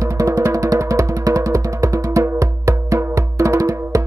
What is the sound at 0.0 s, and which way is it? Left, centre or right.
Music, right.